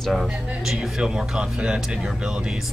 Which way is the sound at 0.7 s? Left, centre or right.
Centre.